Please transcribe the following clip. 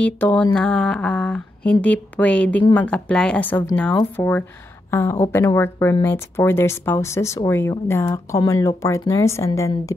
Dito na hindi pwedeng mag-apply as of now for open work permits for their spouses or yung common law partners and then.